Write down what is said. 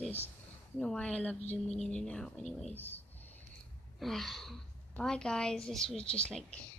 This. I don't know why I love zooming in and out anyways. Bye guys, this was just like